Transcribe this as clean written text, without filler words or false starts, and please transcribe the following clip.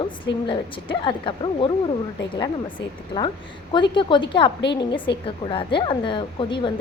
ஸ்லிம்மில் வச்சுட்டு அதுக்கப்புறம் ஒரு ஒரு உருண்டைகளாக நம்ம சேர்த்துக்கலாம். கொதிக்க கொதிக்க அப்படியே நீங்கள் சேர்க்கக்கூடாது. அந்த கொதி வந்து.